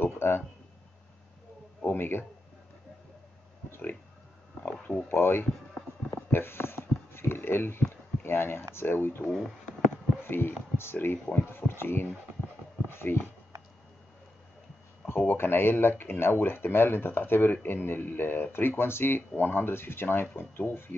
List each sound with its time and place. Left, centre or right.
0.0 s speech: left
1.9 s speech: left
5.0 s speech: left
6.3 s a sound: left
8.7 s speech: left
9.3 s speech: centre
10.2 s speech: left
12.9 s a sound: left
15.0 s speech: left